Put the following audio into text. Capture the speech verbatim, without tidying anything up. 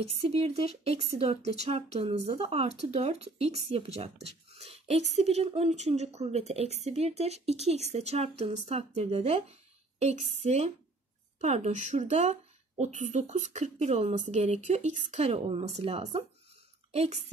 Eksi birdir. Eksi dört ile çarptığınızda da artı dört x yapacaktır. Eksi birin on üçüncü kuvveti eksi birdir. iki x ile çarptığınız takdirde de eksi, pardon şurada otuz dokuz kırk bir olması gerekiyor. X kare olması lazım. Eksi